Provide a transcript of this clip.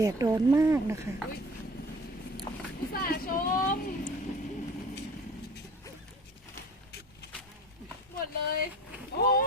ดร้อนมากนะคะ อุตส่าห์ชม หมดเลย โอ้